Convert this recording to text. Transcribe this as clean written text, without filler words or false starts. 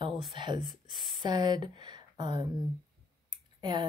else has said. And